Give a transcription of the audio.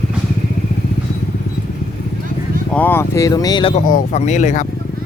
อ๋อ เทตรงนี้แล้วก็ออกฝั่งนี้เลยครับ